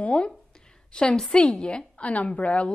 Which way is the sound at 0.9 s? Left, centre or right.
Left.